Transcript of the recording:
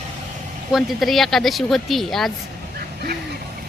कोणती तरी एकादशी होती आज.